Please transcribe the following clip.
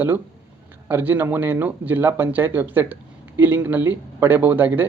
ಅರ್ಜಿ ನಮೂನೆಯನ್ನು ಜಿಲ್ಲಾ ಪಂಚಾಯತ್ ವೆಬ್ಸೈಟ್ ಈ ಲಿಂಕ್ನಲ್ಲಿ ಪಡೆಯಬಹುದಾಗಿದೆ.